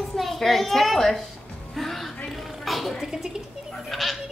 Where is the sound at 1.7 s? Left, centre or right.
Centre.